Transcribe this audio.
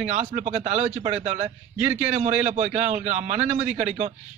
நீங்கள் ஹாஸ்பிட்டல் பக்கம் தலை வச்சு படுக்க தேவையில்ல, இயற்கையான முறையில் போய்க்கலாம். உங்களுக்கு மன நிம்மதி கிடைக்கும்.